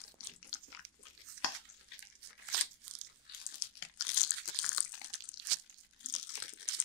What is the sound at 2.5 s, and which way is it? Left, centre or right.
Crunch, right.